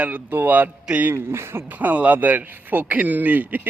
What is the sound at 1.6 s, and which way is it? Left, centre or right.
A man's voice, right.